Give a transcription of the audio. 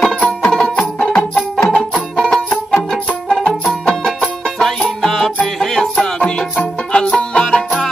চাই না বেহেশত আমি আল্লাহর।